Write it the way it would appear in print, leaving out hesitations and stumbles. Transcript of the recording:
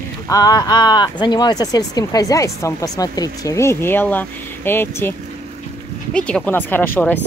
А занимаются сельским хозяйством, посмотрите, вигела, эти. Видите, как у нас хорошо растет.